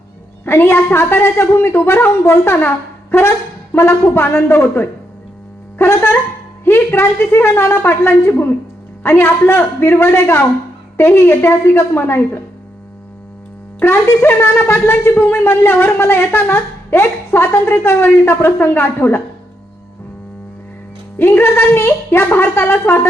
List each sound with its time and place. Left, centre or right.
0.4 s speech: left
5.8 s a sound: left
6.7 s a woman's voice: left
13.7 s speech: left
21.2 s speech: left